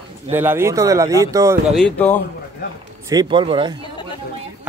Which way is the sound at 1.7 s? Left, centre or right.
Centre.